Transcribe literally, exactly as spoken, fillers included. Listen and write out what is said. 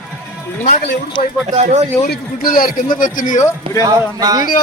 ఇందాకలు ఎవరు భయపడ్డారో, ఎవరికి గుడ్లు దారి కిందకు వచ్చినాయో వీడియో.